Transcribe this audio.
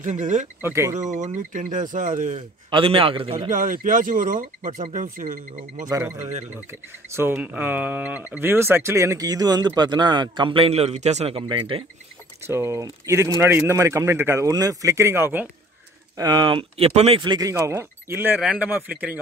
இருந்தது. ஓகே. ஒரு 1 வீக் 10 டேஸாக அது அதுவுமே ஆகுறது இல்லை. அதுவுமே எப்பயாச்சும் வரும், but sometimes most வரதே இல்லை. Okay, so views actually எனக்கு இது வந்து பார்த்தீங்கன்னா கம்ப்ளைண்ட்டில் ஒரு வித்தியாசமான கம்ப்ளைண்ட்டு. ஸோ இதுக்கு முன்னாடி இந்த மாதிரி கம்ப்ளைண்ட் இருக்காது. ஒன்று ஃப்ளிக்கரிங் ஆகும், எப்போவுமே ஃப்ளிக்கரிங் ஆகும், இல்லை ரேண்டமாக ஃப்ளிக்கரிங்.